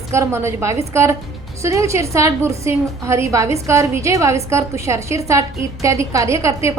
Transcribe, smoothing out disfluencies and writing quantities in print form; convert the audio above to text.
मनोज बाविस्कर, सुनील शिरसाट, बुरसिंग हरी बाविस्कर, विजय बाविस्कर, तुषार शिरसाट इत्यादी कार्यकर्ते.